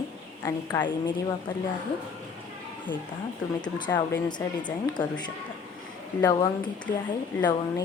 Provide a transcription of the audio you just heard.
आणि काळी मिरी वापरली आहे. हे पहा, तुम्ही तुमच्या आवडीनुसार डिझाईन करू शकता. लवंग घेतली आहे. लवंगने.